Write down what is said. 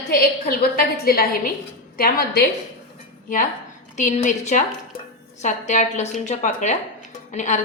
इथे एक खलबत्ता घेतलेला आहे मी, त्यामध्ये ह्या 3 मिरच्या, 7 ते 8 लसूणच्या पाकळ्या आणि अर्धा